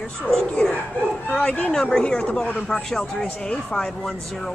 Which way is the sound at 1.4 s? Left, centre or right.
Left.